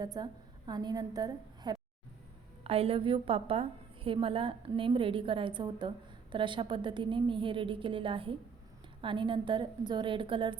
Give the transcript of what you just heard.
आणि नंतर I love you पापा हे मला नेम रेडी करायचं होतं. तर अशा पद्धतीने मी हे रेडी केलेलं आहे. आणि नंतर जो रेड कलर.